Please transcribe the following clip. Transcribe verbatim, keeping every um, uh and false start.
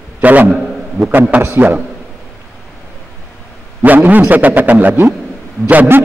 Jalan, bukan parsial. Yang ingin saya katakan lagi, jadi.